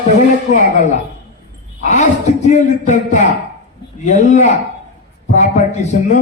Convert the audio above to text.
ತಗೊಳಕ್ಕೂ ಆಗಲ್ಲ. ಆ ಸ್ಥಿತಿಯಲ್ಲಿದ್ದಂತ ಎಲ್ಲ ಪ್ರಾಪರ್ಟೀಸ್ ಅನ್ನು.